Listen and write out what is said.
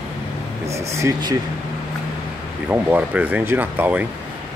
Esse City. E vambora, presente de Natal, hein?